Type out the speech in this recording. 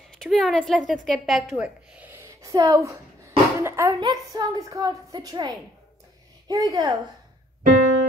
To be honest, let's just get back to work. So, our next song is called The Train. Here we go.